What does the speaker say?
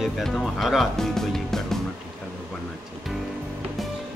ये कहता हूँ हर आदमी को ये कोरोना टीका लगवाना चाहिए।